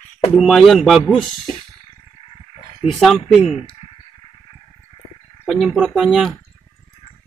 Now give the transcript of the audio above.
Lumayan bagus. Di samping penyemprotannya.